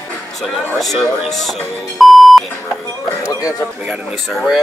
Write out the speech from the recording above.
So look, our server is so rude, bro. We got a new server.